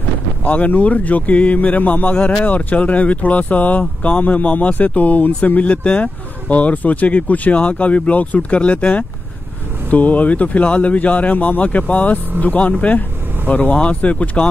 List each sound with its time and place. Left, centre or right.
0.4 s speech: left